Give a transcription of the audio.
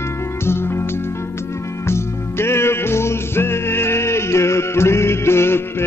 Que vous ayez plus de.